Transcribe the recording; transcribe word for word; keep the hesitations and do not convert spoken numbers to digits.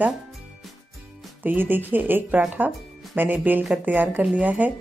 तो ये देखिए, एक पराठा मैंने बेल कर तैयार कर लिया है।